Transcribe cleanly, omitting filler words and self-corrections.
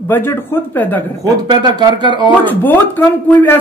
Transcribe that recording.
Budget खुद पैदा करता है, खुद पैदा कर कर और कुछ बहुत कम कोई।